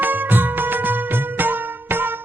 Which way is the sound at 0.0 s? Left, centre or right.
Right.